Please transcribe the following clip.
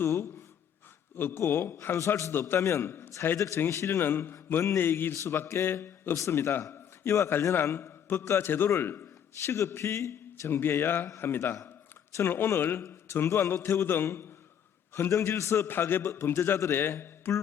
수 없고 환수할 수도 없다면 사회적 정의 실현은 먼 얘기일 수밖에 없습니다. 이와 관련한 법과 제도를 시급히 정비해야 합니다. 저는 오늘 전두환, 노태우 등 헌정질서 파괴 범죄자들의